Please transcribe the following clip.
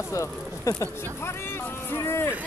18위. 7위.